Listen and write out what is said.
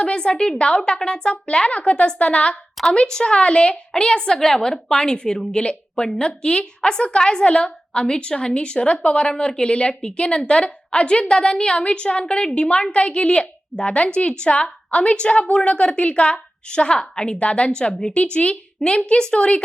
लोकसभेसाठी डाव टाकण्याचा प्लॅन आखत असताना अमित शहा आले आणि या सगळ्यावर पाणी फेरून गेले. पण नक्की असं काय झालं? अमित शहांनी शरद पवारांवर केलेल्या टीकेनंतर अजित दादांनी अमित शहांकडे डिमांड काय केली आहे? दादांची इच्छा अमित शहा पूर्ण करतील का? शहा आणि दादांच्या भेटीची नेमकी स्टोरी.